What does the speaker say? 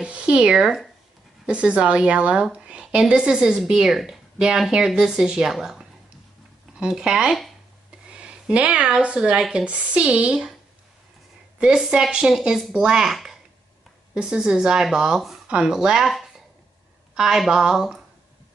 Here, this is all yellow, and this is his beard. Down here, this is yellow. Okay? Now, so that I can see, this section is black. This is his eyeball on the left, eyeball.